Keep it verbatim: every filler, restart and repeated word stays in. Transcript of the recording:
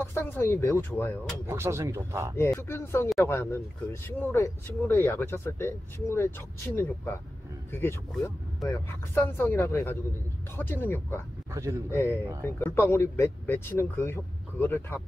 확산성이 매우 좋아요. 확산성이 좋다. 예, 습윤성이라고 하는 그 식물에, 식물의 약을 쳤을 때 식물에 적치는 효과, 그게 좋고요. 예, 확산성이라 그래가지고 퍼지는 효과. 퍼지는 거. 아. 예, 그러니까 물방울이 맺, 맺히는 그 효, 그거를 다.